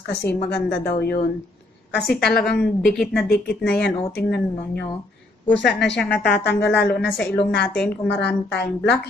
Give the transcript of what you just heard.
Kasi maganda daw yun. Kasi talagang dikit na dikit na yan. O, tingnan mo nyo. Kusa na siyang natatanggal lalo na sa ilong natin kung marami tayong black.